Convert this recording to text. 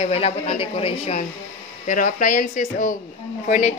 Way labot ang decoration. Pero appliances o furniture.